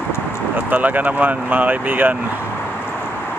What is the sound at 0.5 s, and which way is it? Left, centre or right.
Speech, right.